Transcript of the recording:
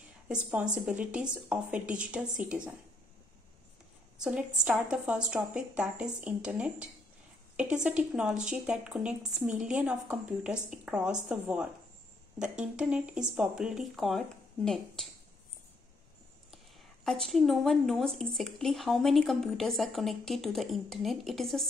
Responsibilities of a digital citizen. So let's start the first topic, that is internet. It is a technology that connects millions of computers across the world. The internet is popularly called net. Actually, no one knows exactly how many computers are connected to the internet. It is a